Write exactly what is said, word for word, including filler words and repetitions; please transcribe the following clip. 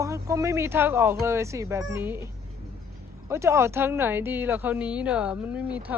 ก็ไม่มีทางออกเลยสิแบบนี้ว่าจะออกทางไหนดีล่ะคราวนี้เนอะมันไม่มีทาง